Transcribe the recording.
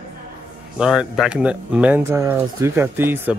All right, back in the men's aisles, you got these, the